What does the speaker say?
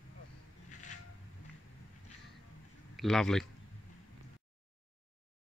Lovely.